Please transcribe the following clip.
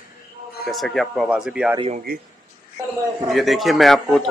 जैसा कि आपको आवाज़ें भी आ रही होंगी। ये देखिए, मैं आपको।